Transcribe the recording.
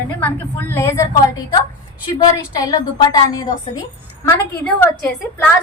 మనకి full laser క్వాలిటీతో shibori స్టైల్లో దుపట్టా అనేది వస్తుంది. మనకి ఇది వచ్చేసి ప్లాజో.